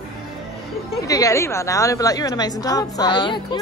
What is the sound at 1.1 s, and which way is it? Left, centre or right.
A woman's voice, centre.